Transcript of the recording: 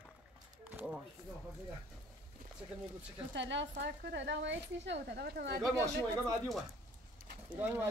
چکن میگو چکن. تلا ساکر لا ما يتي شو تلا. نگاه ماشین، نگاه مهدی اومد. نگاه.